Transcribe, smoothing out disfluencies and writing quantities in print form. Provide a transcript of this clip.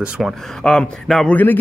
This one. Now we're going to